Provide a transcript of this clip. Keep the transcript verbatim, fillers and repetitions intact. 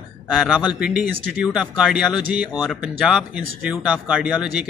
Rawalpindi institute of cardiology और Punjab institute of cardiology.